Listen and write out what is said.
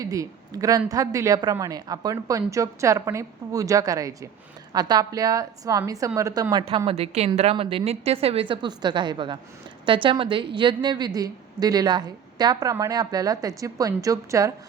विधी ग्रंथात दिल्याप्रमाणे आपण पंचोपचारपणे पूजा करायची. आता आपल्या स्वामी समर्थ मठामध्ये केंद्रामध्ये नित्यसेवेचं पुस्तक आहे बघा, त्याच्यामध्ये यज्ञविधी दिलेला आहे, त्याप्रमाणे आपल्याला त्याची पंचोपचार.